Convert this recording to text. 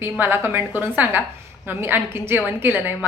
मला कमेंट करून सांगा. मी आणखीन जेवण केलं नाही.